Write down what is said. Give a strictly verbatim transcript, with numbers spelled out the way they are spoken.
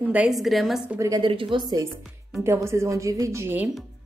Com dez gramas o brigadeiro de vocês. Então, vocês vão dividir.